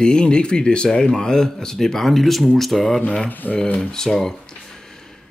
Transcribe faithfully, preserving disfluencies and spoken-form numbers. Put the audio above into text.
Det er egentlig ikke, fordi det er særlig meget. Altså, det er bare en lille smule større, den er. Øh, så.